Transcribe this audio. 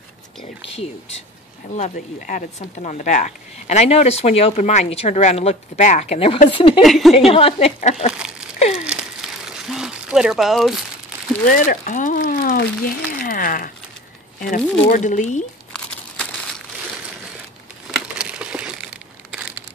It's very cute. I love that you added something on the back. And I noticed when you opened mine, you turned around and looked at the back, and there wasn't anything on there. Glitter bows. Glitter. Oh, yeah. And a fleur de lis.